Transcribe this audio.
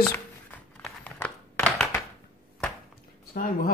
It's